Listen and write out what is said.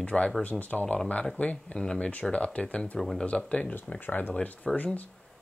Drivers installed automatically, and I made sure to update them through Windows Update just to make sure I had the latest versions.